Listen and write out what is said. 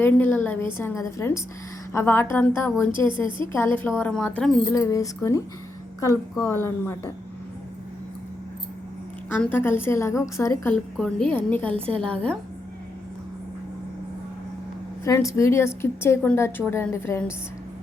వేడి నీళ్ళల్లో వేసాం కదా ఫ్రెండ్స్, ఆ వాటర్ అంతా వంచేసేసి కాలీఫ్లవర్ మాత్రం ఇందులో వేసుకొని కలుపుకోవాలన్నమాట. అంతా కలిసేలాగా ఒకసారి కలుపుకోండి, అన్నీ కలిసేలాగా. Friends, video skip చేయకుండా చూడండి ఫ్రెండ్స్.